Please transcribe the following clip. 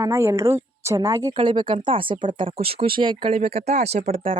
ಎಲ್ಲರೂ ಚೆನ್ನಾಗಿ ಕಳಿಬೇಕಂತ ಆಸೆ ಪಡ್ತಾರೆ, ಖುಷಿ ಖುಷಿಯಾಗಿ ಕಳಿಬೇಕಂತ ಆಸೆ ಪಡ್ತಾರೆ.